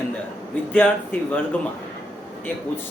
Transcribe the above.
અંદર વિદ્યાર્થી વર્ગમાં એક.